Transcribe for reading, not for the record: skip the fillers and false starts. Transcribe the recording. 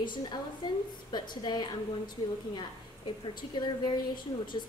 Asian elephants, but today I'm going to be looking at a particular variation, which is